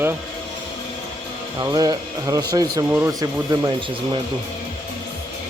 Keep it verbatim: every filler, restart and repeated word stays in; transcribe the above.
Да? Але грошей в цьому році буде менше з меду.